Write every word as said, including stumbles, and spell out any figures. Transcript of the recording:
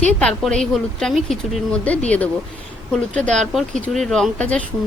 তারপর এই হলুদটা আমি খিচুড়ির মধ্যে দিয়ে দেবো। হলুদটা দেওয়ার পর খিচুড়ির রঙটা যা সুন্দর।